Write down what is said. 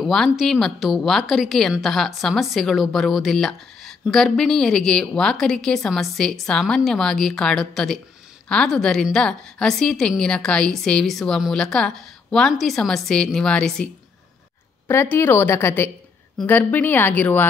ವಾಂತಿ ಮತ್ತು ವಾಕರಿಕೆಯಂತಹ ಸಮಸ್ಯೆಗಳು ಬರುವುದಿಲ್ಲ. ಗರ್ಭಿಣಿಯರಿಗೆ ವಾಕರಿಕೆ ಸಮಸ್ಯೆ ಸಾಮಾನ್ಯವಾಗಿ ಕಾಡುತ್ತದೆ. ಆದುದರಿಂದ ಹಸಿ ತೆಂಗಿನಕಾಯಿ ಸೇವಿಸುವ ಮೂಲಕ ವಾಂತಿ ಸಮಸ್ಯೆ ನಿವಾರಿಸಿ. ಪ್ರತಿರೋಧಕತೆ. ಗರ್ಭಿಣಿಯಾಗಿರುವ.